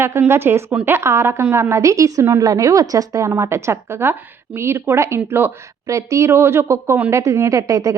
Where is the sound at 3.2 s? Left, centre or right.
Right.